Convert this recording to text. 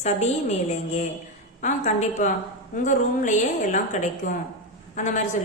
சபி மேலேங்கே. கண்டிப்பாக உங்கள் ரூம்லேயே எல்லாம் கிடைக்கும் அந்த மாதிரி.